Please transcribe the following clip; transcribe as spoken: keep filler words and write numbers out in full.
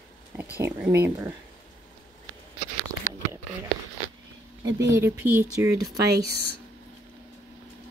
I can't remember. I get a better, a better picture of the face.